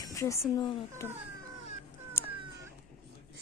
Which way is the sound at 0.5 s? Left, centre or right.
Centre.